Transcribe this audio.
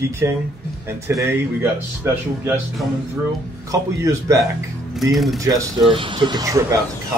King, and today we got a special guest coming through. A couple years back, me and the Jester took a trip out to